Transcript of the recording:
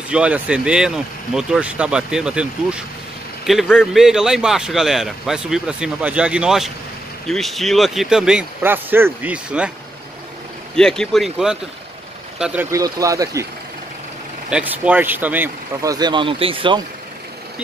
De óleo acendendo, o motor está batendo, batendo tucho. Aquele vermelho lá embaixo, galera, vai subir para cima para diagnóstico. E o estilo aqui também para serviço, né? E aqui por enquanto tá tranquilo outro lado aqui. Export também para fazer manutenção. E